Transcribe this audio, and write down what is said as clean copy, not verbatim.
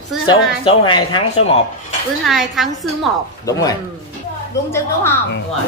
Số 2 thắng số 1. Số 2 thắng số 1. Đúng rồi. Đúng chứ đúng không? Ừ.